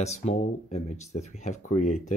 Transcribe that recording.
A small image that we have created.